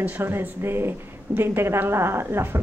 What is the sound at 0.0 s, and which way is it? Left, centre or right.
A woman's voice, right.